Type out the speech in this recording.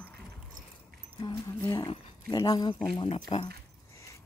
Kaya, kailangan ko muna pa.